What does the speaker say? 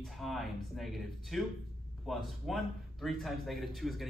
Times negative 2 plus 1. 3 times negative 2 is going